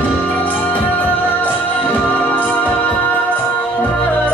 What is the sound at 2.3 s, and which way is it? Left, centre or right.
Music, left.